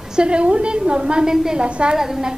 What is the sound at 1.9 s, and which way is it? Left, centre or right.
Speech, centre.